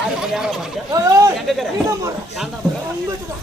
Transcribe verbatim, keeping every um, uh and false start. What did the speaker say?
யாரா பாருங்க? ஏய், எங்க இருக்கிற? நீ தான் போடுற. நான் தான் போடுறேன். உங்ககிட்ட தான்.